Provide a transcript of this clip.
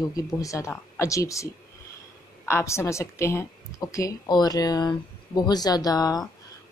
होगी, बहुत ज़्यादा अजीब सी, आप समझ सकते हैं। ओके, और बहुत ज़्यादा।